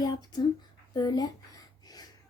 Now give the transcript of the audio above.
Yaptım. Böyle.